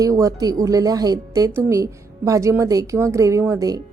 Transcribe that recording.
वरती उरलेले आहेत ते तुम्ही भाजीमध्ये किंवा ग्रेव्हीमध्ये.